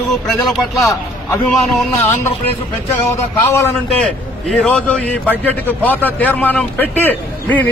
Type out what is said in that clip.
ప్రజల పట్ల అభిమానం ఉన్న ఆంధ్రప్రదేశ్ ప్రత్యేక హోదా కావాలనుంటే ఈ రోజు ఈ బడ్జెట్ కు కోత తీర్మానం పెట్టి మీ.